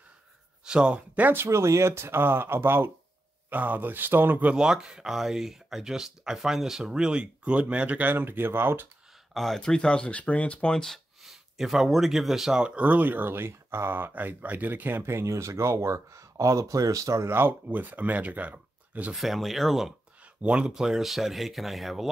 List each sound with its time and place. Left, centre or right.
0.7 s speech: centre
1.3 s speech: right
4.6 s speech: centre
8.1 s speech: right
9.3 s speech: centre
11.2 s speech: centre; by 19.1 s right
19.1 s speech: centre
20.4 s speech: centre